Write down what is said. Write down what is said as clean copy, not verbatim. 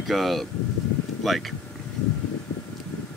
Like.